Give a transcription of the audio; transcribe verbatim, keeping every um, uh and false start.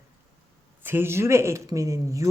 Tecrübe etmenin.